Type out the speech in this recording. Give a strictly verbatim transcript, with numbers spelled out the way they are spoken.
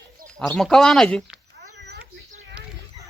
अरे मग कवा आणायचे?